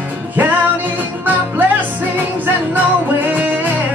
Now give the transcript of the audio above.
Counting my blessings and knowing.